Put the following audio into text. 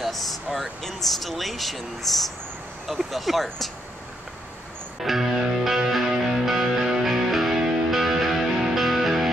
Are installations of the heart.